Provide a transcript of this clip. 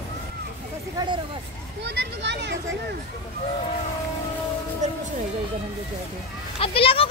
बस खड़े रहो बस। वो उधर दुकान है। इधर कुछ नहीं, इधर हम लोग जाते हैं। अब्दुल्ला को।